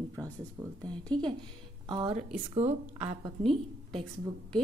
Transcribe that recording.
Process बोलते हैं। ठीक है, और इसको आप अपनी टेक्स्ट बुक के।